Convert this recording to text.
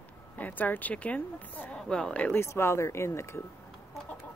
That's our chickens. Well, at least while they're in the coop.